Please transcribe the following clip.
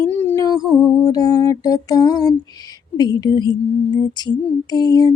ಇನ್ನು ಹೋರಾಟ ತಾನೆ, ಬಿಡು ಇನ್ನು ಚಿಂತೆಯ.